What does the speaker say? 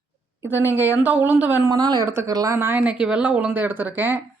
இது நீங்கள் எந்த உளுந்து வேணுமானாலும் எடுத்துக்கலாம். நான் இன்றைக்கி வெள்ளை உளுந்து எடுத்திருக்கேன்.